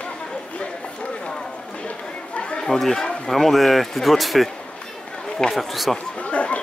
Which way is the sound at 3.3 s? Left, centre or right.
Centre.